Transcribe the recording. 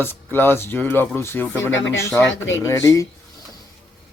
First class, જોઈ લો, આપણું સેવ ટમેટાનું શાક રેડી.